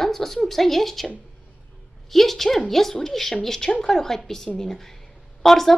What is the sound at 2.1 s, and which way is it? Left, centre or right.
A woman's voice, centre.